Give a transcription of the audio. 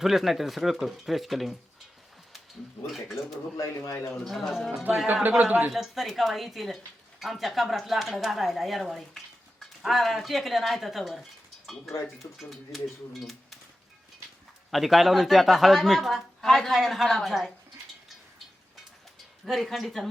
ठेवलेच नाही, त्याचं सगळं फ्रेश केलं मी. बोल काय की लवकर भूक लागली मायला म्हणलं झालं असेल. कपडे कुठे तुमचे? वाटलं तरी कवा येतील आमच्या कबरात लाकडं घालायला येरवाळी टेकले नाही तर तवर. उकरायचं चुकून ते दिले सोडून. आधी काय लावलं ते आता हळद मीठ. बाबा, खाय खाय आणि हडाप जाय घरी खंडीचं.